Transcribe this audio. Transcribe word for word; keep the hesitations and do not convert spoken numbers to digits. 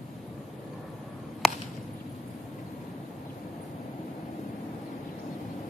(no speech)